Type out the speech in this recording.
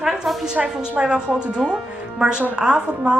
Fruithapjes zijn volgens mij wel gewoon te doen. Maar zo'n avondmaal.